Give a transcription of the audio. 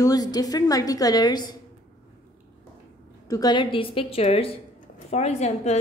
Use different multicolors to color these pictures. For example,